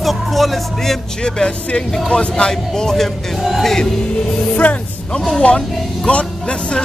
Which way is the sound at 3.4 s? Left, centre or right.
Centre.